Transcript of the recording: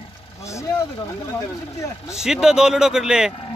सीधो दोलड़ो कर ले।